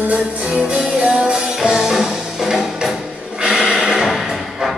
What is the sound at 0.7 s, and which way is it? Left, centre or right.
Music, right.